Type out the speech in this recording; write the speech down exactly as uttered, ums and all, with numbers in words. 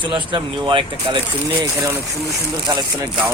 চলে আসলাম নিউ আর একটা কালেকশন নিয়ে। এখানে অনেক সুন্দর সুন্দর কালেকশনের গাউন।